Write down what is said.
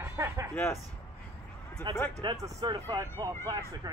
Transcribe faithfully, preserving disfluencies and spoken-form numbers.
Yes. It's effective. That's a, that's a certified Paul Classic right.